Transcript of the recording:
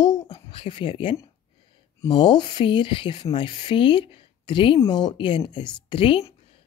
Gee vir jou 1. Maal 4 gee vir my 4. 3 maal 1 is 3.